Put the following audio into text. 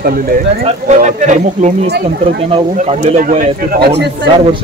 आलेले आहे. थर्मोक्लोनियस तंत्रज्ञानावरून काढलेलं वय आहे ते 52,000 वर्ष.